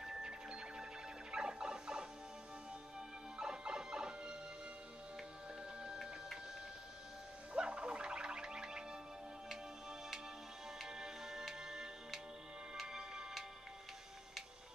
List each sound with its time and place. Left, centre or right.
0.0 s music: centre
3.3 s music: centre
7.5 s music: right
9.5 s music: centre